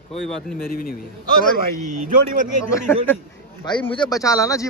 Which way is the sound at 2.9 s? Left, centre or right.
Centre.